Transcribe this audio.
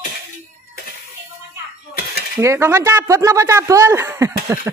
Nggih, kongkon cabut napa cabul?